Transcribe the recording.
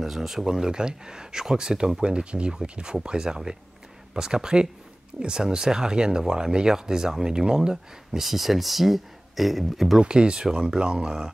Dans un second degré, je crois que c'est un point d'équilibre qu'il faut préserver. Parce qu'après, ça ne sert à rien d'avoir la meilleure des armées du monde, mais si celle-ci est bloquée sur un plan